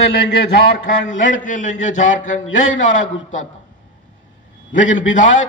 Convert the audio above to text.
लेंगे झारखंड, लड़के लेंगे झारखंड, यही नारा गूंजता था। लेकिन विधायक।